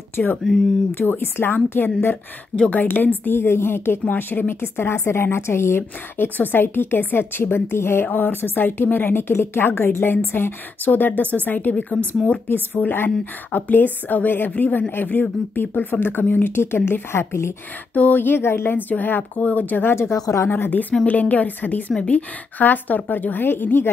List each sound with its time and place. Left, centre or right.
0.1 s a woman's voice: left
2.5 s a woman's voice: left
17.9 s a woman's voice: left
19.7 s speech: left
20.2 s a woman's voice: left
20.4 s a woman's voice: left
20.9 s a woman's voice: left
21.9 s a woman's voice: centre
22.6 s a woman's voice: left